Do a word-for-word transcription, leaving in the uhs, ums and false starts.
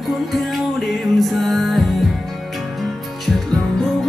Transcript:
Cuốn theo đêm dài, chợt lòng bỗng.